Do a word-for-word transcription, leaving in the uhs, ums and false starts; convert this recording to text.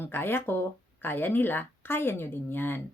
Kung kaya ko, kaya nila, kaya nyo din yan.